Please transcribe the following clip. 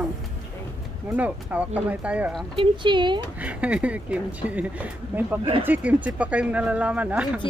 Muno, hawak kamay tayo ah. Kimchi. Kimchi. May pa-kimchi, kimchi pa kayong nalalaman ah. Kimchi.